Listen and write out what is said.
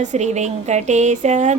Shri Venkatesha.